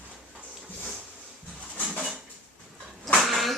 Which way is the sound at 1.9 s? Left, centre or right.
Centre.